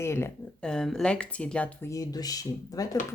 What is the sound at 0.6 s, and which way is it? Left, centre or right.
Speech, centre.